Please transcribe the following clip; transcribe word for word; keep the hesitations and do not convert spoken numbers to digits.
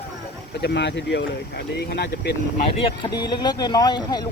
ก็จะมาทีเดียวเลย อันนี้ก็น่าจะเป็นหมายเรียกคดีเล็กๆน้อยๆให้ลุง